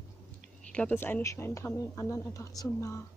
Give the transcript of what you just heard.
Ich glaube, das eine Schwein kam dem anderen einfach zu nah.